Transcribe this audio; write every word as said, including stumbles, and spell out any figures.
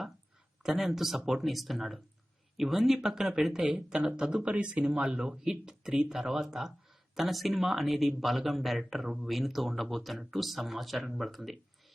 తన ఎంతో సపోర్ట్ని ఇస్తున్నాడు. ఇవన్నీ పక్కన పెడితే తన తదుపరి సినిమాల్లో హిట్ త్రీ తర్వాత తన సినిమా అనేది బలగం డైరెక్టర్ వేణుతో ఉండబోతున్నట్టు సమాచారం పడుతుంది.